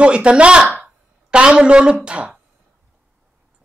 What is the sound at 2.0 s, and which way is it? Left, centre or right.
Speech, centre.